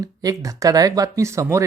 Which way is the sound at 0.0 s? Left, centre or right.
Right.